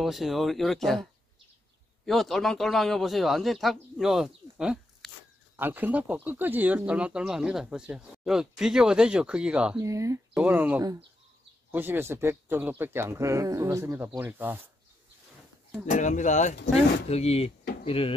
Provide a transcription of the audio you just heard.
보세요. 요렇게. 요 똘망똘망 요 보세요. 완전히 다, 요, 어? 안 큰다고 끝까지 요렇게 똘망똘망합니다. 보세요. 요 비교가 되죠, 크기가. 네. 요거는 뭐 90에서 100 정도밖에 안 클 것 같습니다. 보니까. 내려갑니다. 저기, 이를.